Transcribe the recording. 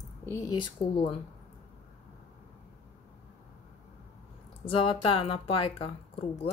И есть кулон. Золотая напайка круглая.